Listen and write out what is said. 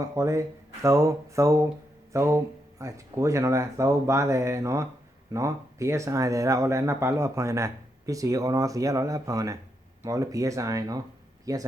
Ole thâu thâu thâu ကိုကျွန်တော်လဲသုံးပါတယ်နော်နော် PSI တဲ့လာအော်လဲနာပါလို့အဖန်နာ PC အော်နော်စီရလောလဲအဖန်နာမော်လဲ PSI နော် PSI.